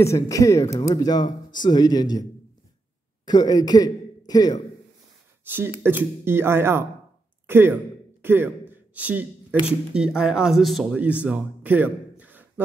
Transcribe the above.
成 care 可能会比较适合一点点。K A K care C H E I R care care C H E I R 是手的意思哦，care。那。